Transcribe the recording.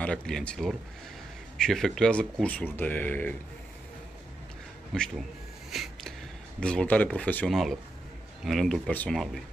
Clienților și efectuează cursuri de, nu știu, dezvoltare profesională în rândul personalului.